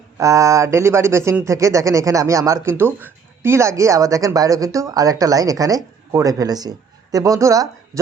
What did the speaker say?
Delivery basin থেকে দেখেন এখানে আমি আমার কিন্তু টি লাগিয়ে আবার দেখেন বাইরেও কিন্তু আরেকটা লাইন এখানে করে ফেলেছি। তো বন্ধুরা।